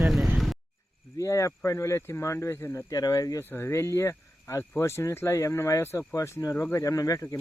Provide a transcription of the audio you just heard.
અને Vi phone ઓલેથી માંડવે છે ને અત્યારે હવે આવી ગયો છે હવેલીએ. આજ ફોર્ચ્યુનર લાવી, એમને આવ્યો છે ફોર્ચ્યુનર વગર. એમને બેઠો કે.